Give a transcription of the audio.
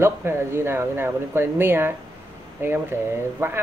Block hay là như nào mà liên quan đến me ấy, anh em có thể vã.